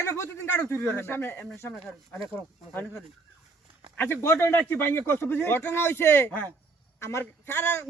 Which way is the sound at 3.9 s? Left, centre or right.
Left.